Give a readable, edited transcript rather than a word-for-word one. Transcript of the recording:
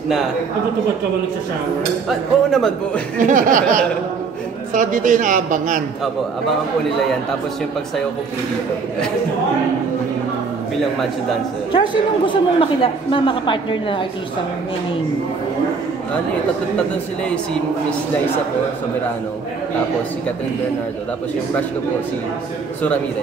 Na, Tubot-tubot ka ba nagsashower? Ah, oo naman po. So dito yung aabangan. Opo, abangan po nila yan. Tapos yung pagsayaw ko po dito. Bilang macho dancer. Charles, sinong gusto mong makapartner na artista may name? Ano eh, tatlo sila eh. Si Miss Liza po, Soberano. Tapos si Kathryn Bernardo. Tapos yung crush ko po, si Sue Ramirez.